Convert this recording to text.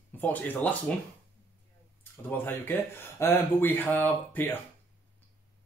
Unfortunately, it's the last one of the Wild Hair UK. But we have Peter.